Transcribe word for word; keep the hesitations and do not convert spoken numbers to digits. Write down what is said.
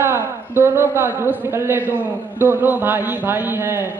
दोनों का जोश निकलने दूं, दोनों भाई भाई हैं।